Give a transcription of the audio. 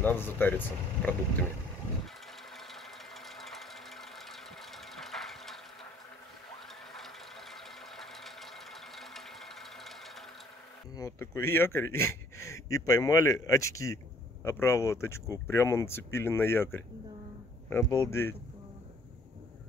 Надо затариться продуктами. Вот такой якорь. И поймали очки. Оправу от очков. Прямо нацепили на якорь. Да. Обалдеть.